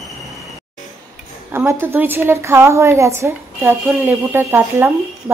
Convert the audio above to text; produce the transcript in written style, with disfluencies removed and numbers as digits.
আমার তো দুই ছেলের খাওয়া হয়ে গেছে, তো এখন লেবুটা কাটলাম।